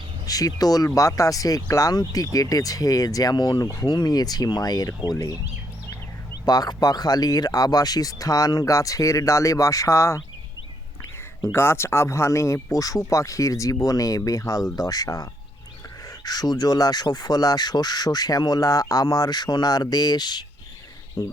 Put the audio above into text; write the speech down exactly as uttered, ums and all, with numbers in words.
শীতল বাতাসে ক্লান্তি কেটেছে যেমন ঘুমিয়েছি মায়ের কোলে। পাখপাখালির আবাসস্থান গাছের ডালে বাসা, গাছ আভানে পশু পাখির জীবনে বেহাল দশা। সুজলা সফলা শস্য শ্যামলা আমার সোনার দেশ।